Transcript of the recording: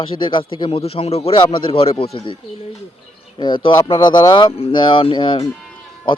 চাষিদের কাছ থেকে মধু সংগ্রহ করে আপনাদের ঘরে পৌঁছে দিই। তো আপনারা যারা।